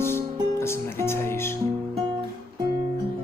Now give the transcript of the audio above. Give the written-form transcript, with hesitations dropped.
As a meditation.